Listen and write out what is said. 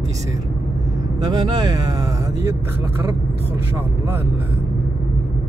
Dessert. دابا انايا هذه هي الدخلة، قربت ندخل ان شاء الله.